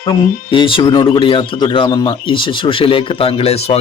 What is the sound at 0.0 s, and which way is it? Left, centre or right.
Speech, centre.